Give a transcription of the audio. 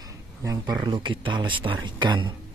yang perlu kita lestarikan.